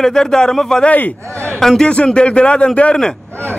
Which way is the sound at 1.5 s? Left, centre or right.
Centre.